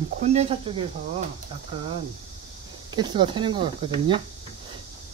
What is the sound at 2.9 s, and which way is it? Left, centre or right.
Speech, centre.